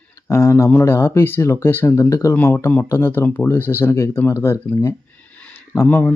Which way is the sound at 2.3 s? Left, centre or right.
Left.